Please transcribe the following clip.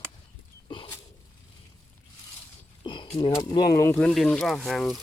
นี่ครับร่วงลงพื้นดินก็ห่าง